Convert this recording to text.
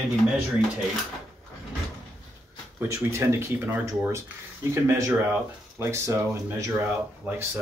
Handy measuring tape, which we tend to keep in our drawers. You can measure out like so and measure out like so.